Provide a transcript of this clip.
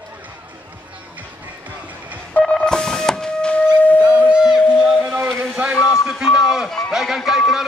De dames 14 jaar en ouder in zijn laatste finale. Wij gaan kijken naar de